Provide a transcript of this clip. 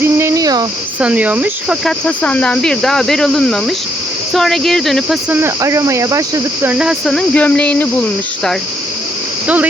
Dinleniyor sanıyormuş. Fakat Hasan'dan bir daha haber alınmamış. Sonra geri dönüp Hasan'ı aramaya başladıklarında Hasan'ın gömleğini bulmuşlar. Dolayısıyla